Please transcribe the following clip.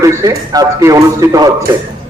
আজকে অনুষ্ঠিত হচ্ছে।